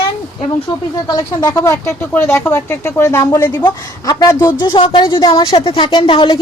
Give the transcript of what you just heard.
এবং শোপিসের কালেকশন দেখাবো, একটা একটা করে দেখাবো, একটা একটা করে দাম বলে দিব। আপনার ধৈর্য সহকারে যদি আমার সাথে থাকেন তাহলে।